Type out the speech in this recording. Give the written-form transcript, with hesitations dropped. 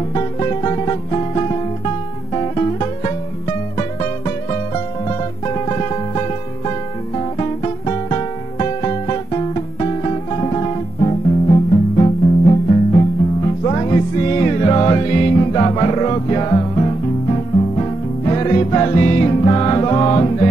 San Isidro, linda parroquia, tierrita linda donde.